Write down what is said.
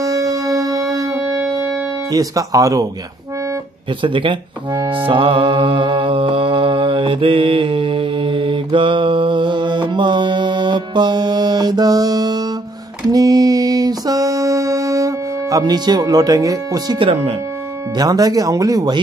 ये इसका आरोह हो गया। फिर से देखें, सा रे ग म प द नी सा। अब नीचे लौटेंगे उसी क्रम में, ध्यान रहे कि उंगली वही।